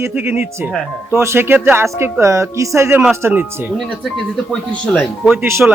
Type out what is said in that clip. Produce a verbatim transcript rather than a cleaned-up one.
থেকে নিচ্ছে। হ্যাঁ, হ্যাঁ। তো সেক্ষেত্রে আজকে আহ, কি সাইজের মাছটা নিচ্ছে? উনি নিচ্ছে কেজিতে পঁয়ত্রিশশো লাইন। পঁয়ত্রিশশো।